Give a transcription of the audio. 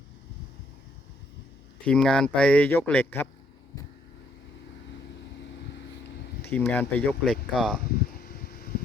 ทีมงานไปยกเหล็กครับ ทีมงานไปยกเหล็กก็